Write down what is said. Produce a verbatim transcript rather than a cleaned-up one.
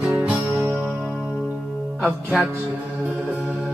I've captured.